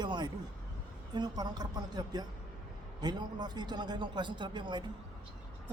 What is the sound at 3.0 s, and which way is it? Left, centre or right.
Speech, right.